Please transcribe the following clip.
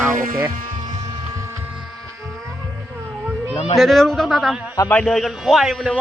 โอเค เดี๋ยวลูกต้องตาม ทำไมเดินกันควายไปเลยวะ